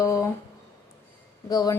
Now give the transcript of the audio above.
गवंडी.